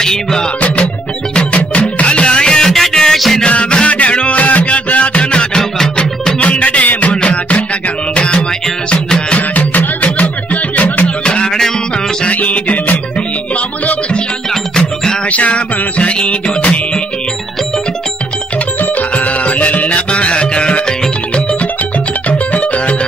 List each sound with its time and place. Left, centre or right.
0.0 s music: centre
1.3 s music: left
2.4 s music: centre
3.4 s music: left
9.3 s music: left
11.2 s music: left
12.3 s music: left
15.3 s music: left
18.8 s music: left
22.5 s music: left